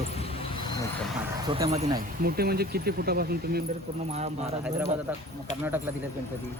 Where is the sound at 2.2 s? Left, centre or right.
Right.